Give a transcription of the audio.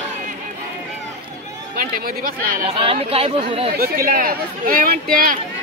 बंट्यामध्ये बसला. आम्ही काय बघू रे? बघ. ए बंट्या.